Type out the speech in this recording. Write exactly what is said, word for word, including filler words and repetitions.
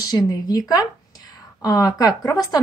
Машины Вика, как кровоостанавливающие.